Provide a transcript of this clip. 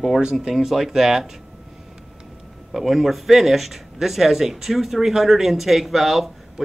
Bores and things like that. But when we're finished, this has a 2-300 intake valve.